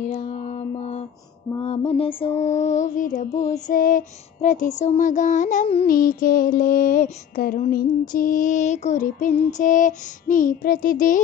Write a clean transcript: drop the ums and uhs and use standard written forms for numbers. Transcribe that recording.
రామ. మా మనసు విరబూసే ప్రతి సుమగానం నీకేలే, కరుణించి కురిపించే నీ ప్రతి.